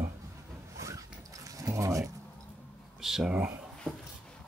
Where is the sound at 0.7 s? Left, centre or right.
Right.